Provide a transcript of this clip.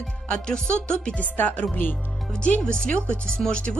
от 300 до 500 рублей. В день вы с легкостью сможете